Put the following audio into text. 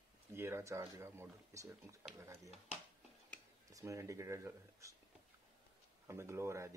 ये रहा चार्ज का मॉडल, इसे चार्ज लगा दिया। इसमें इंडिकेटर हमें ग्लो हो रहा है।